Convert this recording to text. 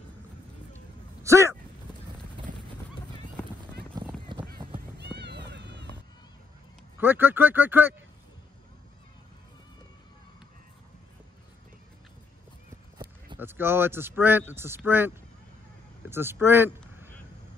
See ya. Quick, quick, quick, quick, quick. Let's go. It's a sprint. It's a sprint. It's a sprint.